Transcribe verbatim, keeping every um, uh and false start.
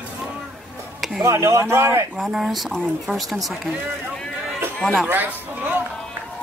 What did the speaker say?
Okay, Come on, Noah, drive one out, it. Runners on first and second. One out.